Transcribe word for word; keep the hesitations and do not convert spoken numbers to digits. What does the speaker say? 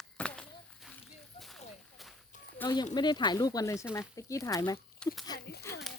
เรายังไม่ได้ถ่ายรูปกันเลยใช่ไหมตะกี้ถ่ายไหม ถ่ายนิดหน่อย.